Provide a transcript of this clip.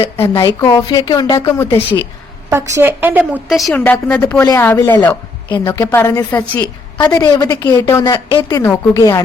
നന്നായി കോഫിയൊക്കെ ഉണ്ടാക്കും മുത്തശ്ശി, പക്ഷേ എന്റെ മുത്തശ്ശി ഉണ്ടാക്കുന്നത് പോലെ ആവില്ലല്ലോ എന്നൊക്കെ പറഞ്ഞ് സച്ചി അത് രേവതി കേട്ടോന്ന് എത്തി നോക്കുകയാണ്.